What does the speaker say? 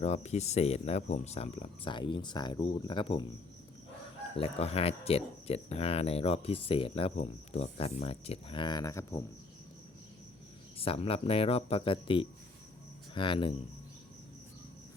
รอบพิเศษนะครับผมสำหรับสายวิ่งสายรูดนะครับผม และก็ 57 75 ในรอบพิเศษนะครับผมตัวกันมา 75 นะครับผม สำหรับในรอบปกติ 51